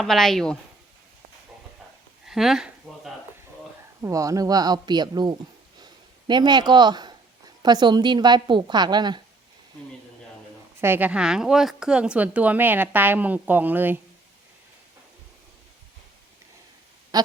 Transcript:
ำอะไรอยู่ ฮะ บอกนึกว่าเอาเปรียบลูก เนี่ยแม่ก็ผสมดินไว้ปลูกผักแล้วนะ ไม่มีสัญญาณเลยเนาะ ใส่กระถาง โอ้ย เครื่องส่วนตัวแม่นะตายมองกล่องเลย